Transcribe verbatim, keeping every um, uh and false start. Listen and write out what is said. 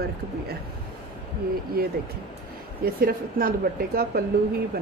Work भी है। ये ये देखें, ये सिर्फ इतना दुपट्टे का पल्लू ही बना।